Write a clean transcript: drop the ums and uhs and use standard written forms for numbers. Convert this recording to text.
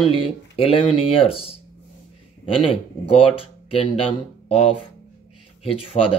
Only 11 years, है ना, got kingdom of his father.